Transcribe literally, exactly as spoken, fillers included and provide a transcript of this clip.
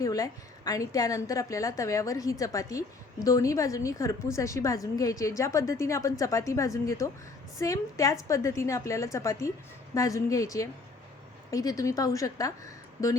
ठेवला आहे आणि त्यानंतर आपल्याला तव्यावर ही चपाती दोन्ही बाजूंनी खरपूस अशी भाजून घ्यायची आहे. ज्या पद्धतीने आपण चपाती भाजून घेतो सेम त्याच पद्धतीने आपल्याला चपाती भाजून घ्यायची आहे. इथे तुम्ही पाहू शकता दोन्ही.